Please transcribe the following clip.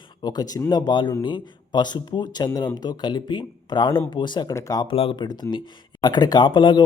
ఒక చిన్న బాలుణ్ణి పసుపు చందనంతో కలిపి ప్రాణం పోసి అక్కడ కాపలాగా పెడుతుంది. అక్కడ కాపలాగా.